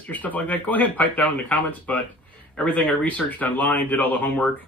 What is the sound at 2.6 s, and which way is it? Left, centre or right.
Speech, left.